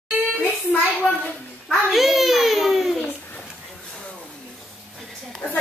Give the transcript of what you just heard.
This is my grumpy. Mommy, this is my grumpy face.